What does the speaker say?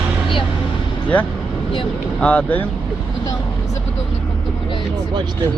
Є. Є? Є. А де він? Ну там з забудовником домовляються. Бачите.